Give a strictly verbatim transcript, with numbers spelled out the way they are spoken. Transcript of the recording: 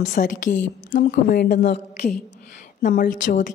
സംസാരിക്കുകയും നമുക്ക് വേണ്ടുന്നതൊക്കെ നമ്മൾ ചോദിക്കുകയും.